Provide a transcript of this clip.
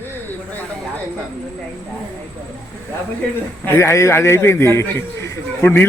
అది అయిపోయింది. ఇప్పుడు నీళ్ళు.